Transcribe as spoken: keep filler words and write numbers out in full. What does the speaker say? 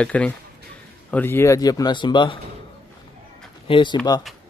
करें। और ये है जी अपना सिम्बा, हे सिम्बा।